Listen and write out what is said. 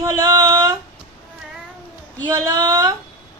হলো? কি হলো?